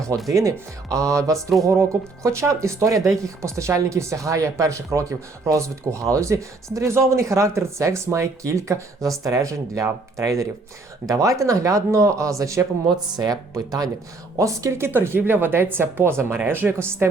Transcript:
Години 2022 року. Хоча історія деяких постачальників сягає перших років розвитку галузі, централізований характер CEX має кілька застережень для трейдерів. Давайте наглядно зачепимо це питання. Оскільки торгівля ведеться поза мережею екосистеми.